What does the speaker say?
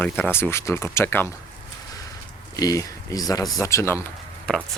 No i teraz już tylko czekam i zaraz zaczynam pracę.